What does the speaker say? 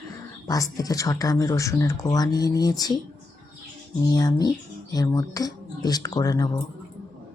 5 থেকে 6টা আমি রসুনের কোয়া নিয়ে নিয়েছি, নিয়ে আমি এর মধ্যে পেস্ট করে নেব।